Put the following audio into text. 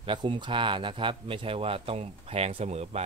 และคุ้มค่านะครับ ไม่ใช่ว่าต้องแพงเสมอไป